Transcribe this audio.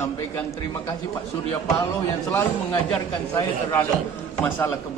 Sampaikan terima kasih Pak Surya Paloh yang selalu mengajarkan saya terhadap masalah.